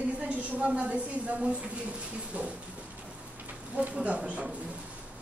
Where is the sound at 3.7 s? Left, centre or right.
Right.